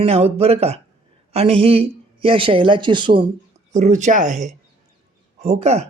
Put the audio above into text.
आहोत बरं का. आणि ही या शैलाची सून रुचा आहे. हो का?